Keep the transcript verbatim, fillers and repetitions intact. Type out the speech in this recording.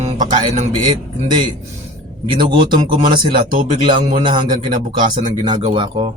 pakain ng biik. Hindi. Ginugutom ko muna sila, tubig lang muna hanggang kinabukasan ang ginagawa ko.